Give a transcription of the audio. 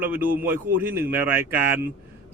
เราไปดูมวยคู่ที่ 1 ในรายการ